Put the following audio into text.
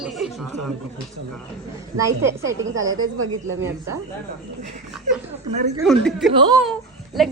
नाही, सेटिंग झालं, तेच बघितलं मी आता. हो.